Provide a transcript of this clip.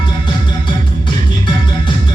(no speech)